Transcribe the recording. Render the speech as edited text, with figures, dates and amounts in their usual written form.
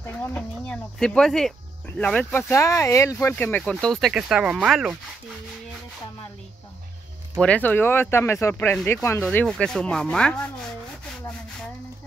Tengo a mi niña, no Sí, pues sí. La vez pasada él fue el que me contó usted que estaba malo. Sí, él está malito. Por eso yo hasta me sorprendí cuando dijo que su mamá. Pero lamentablemente.